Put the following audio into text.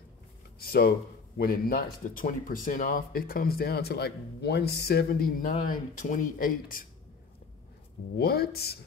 So when it knocks the 20% off, it comes down to like $179.28. What?